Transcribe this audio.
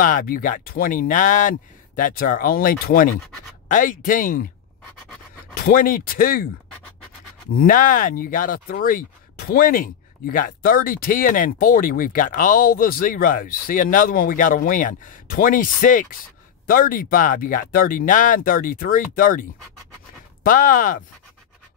5, you got 29. That's our only 20. 18, 22, 9, you got a 3, 20, you got 30, 10, and 40. We've got all the zeros. See another one we got to win. 26, 35, you got 39, 33, 30. 5,